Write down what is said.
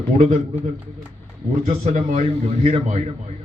കൂടുതൽ ഊർജ്ജസ്വലമായും ഗംഭീരമായും.